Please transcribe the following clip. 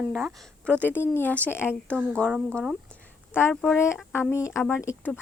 ঠান্ডা, প্রতিদিন নিয়ে আসে একদম গরম গরম। তারপরে আমি আবার একটু।